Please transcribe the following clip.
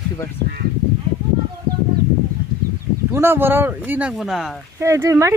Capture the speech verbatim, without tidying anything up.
কি পারছে টুনা বড় ই নাকবো না। এই তুই মাটি।